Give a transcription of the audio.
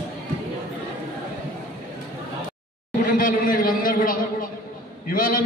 కుటుంబాలు ఉన్నాయి వీళ్ళందరూ కూడా ఇవాళ.